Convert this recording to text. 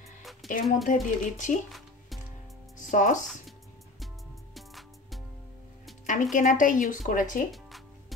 এর মধ্যে দিয়ে দিচ্ছি সস। আমি কেনাটাই ইউজ করেছি।